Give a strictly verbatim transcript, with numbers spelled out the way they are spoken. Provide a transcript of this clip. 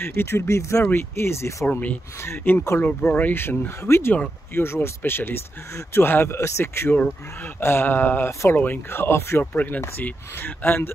It will be very easy for me, in collaboration with your usual specialist, to have a secure uh, following of your pregnancy and.